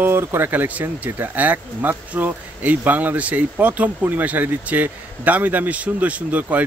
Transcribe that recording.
করা কালেকশন, যেটা একমাত্র এই বাংলাদেশে এই প্রথম পূর্ণিমা শাড়ি দিচ্ছে। দামি দামি সুন্দর সুন্দর কোয়ালিটি।